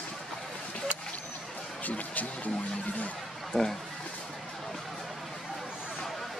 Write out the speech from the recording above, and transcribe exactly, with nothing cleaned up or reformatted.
ជឿជឿជាមួយនឹងវីដេអូ បាទ។